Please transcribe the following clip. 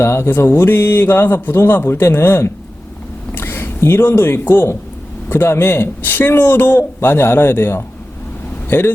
그래서 우리가 항상 부동산 볼 때는 이론도 있고 그 다음에 실무도 많이 알아야 돼요. 예를